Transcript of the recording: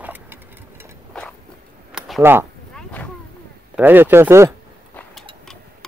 Là. Đấy cho sư.